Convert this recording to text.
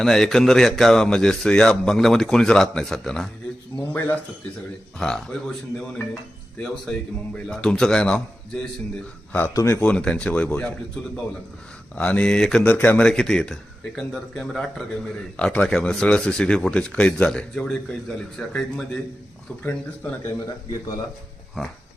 नाही, एकंदर या का म्हणजे या बंगल्यामध्ये कोणीच राहत नाही सध्या ना? हे मुंबईला असतात ते सगळे. वैभव शिंदे म्हणून आहे, ते व्यावसायिक आहे मुंबईला. तुमचं काय नाव? जय शिंदे. हा, तुम्ही कोण आहे त्यांचे वैभव? हे आपले चुलत भाऊ लागतात. आणि एकंदर कॅमेरे किती आहेत? एकंदर कॅमेरा 18 कॅमेरे आहे. 18 कॅमेरे, सगळं सीसीटीव्ही फुटेज कैद झाले? जेवढे कैद झाले, त्या कैदमध्ये तो फ्रंट दिसतो ना कॅमेरा गेटवाला.